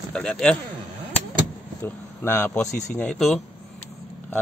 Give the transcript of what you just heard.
Kita lihat ya. Tuh. Nah, posisinya itu.